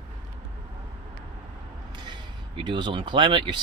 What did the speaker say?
Your dual zone climate, your